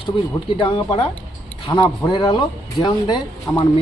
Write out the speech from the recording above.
Office ভুটকি Dangapara, থানা ভোরের আলো, জেলান্দে আমার মেয়ে।